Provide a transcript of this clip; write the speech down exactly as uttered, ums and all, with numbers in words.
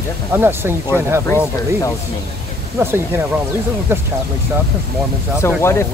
I'm not saying you can't have wrong beliefs. Me. I'm not saying you can't have wrong beliefs. There's Catholics out there, there's Mormons out so there. So what if